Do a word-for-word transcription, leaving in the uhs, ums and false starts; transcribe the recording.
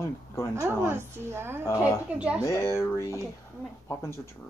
Let me go ahead and turn on. I don't want to see that. Uh, Okay, pick up Jasper. Mary Okay, come here. Poppins Returns.